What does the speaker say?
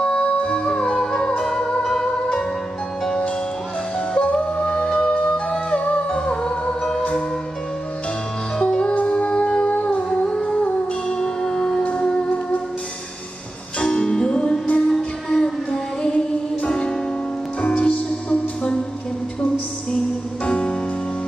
ไม่รู้ว่านานแค่ไหน ที่ฉันต้องทนกับทุกสิ่ง